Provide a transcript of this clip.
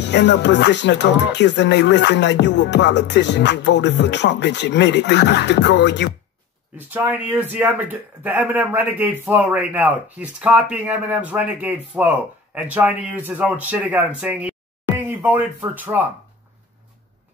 In a position to talk to kids and they listen. Now you a politician, you voted for Trump, bitch, admit it. They used to call you. He's trying to use the Eminem Renegade flow right now. He's copying Eminem's Renegade flow and trying to use his own shit against him, saying he voted for Trump.